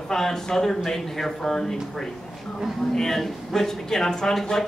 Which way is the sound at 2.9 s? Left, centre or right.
Centre.